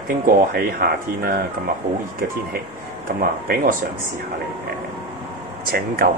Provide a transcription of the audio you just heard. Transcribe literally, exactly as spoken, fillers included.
經過喺夏天啦，咁啊好熱嘅天氣，咁啊俾我嘗試下嚟誒拯救。